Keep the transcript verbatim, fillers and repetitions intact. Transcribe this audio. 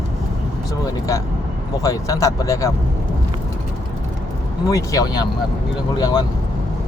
สมัยนี้ก็บ่ค่อยสันทัดปานใดครับ มุ้ยเขียวยำครับมีเรื่องของเรื่องมัน